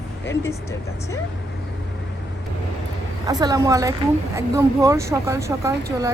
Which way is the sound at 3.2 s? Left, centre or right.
Centre.